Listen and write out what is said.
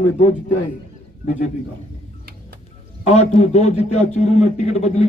में 2 जीत्या है बीजेपी का, 8 2 जीत्या, चूरू में टिकट बदली।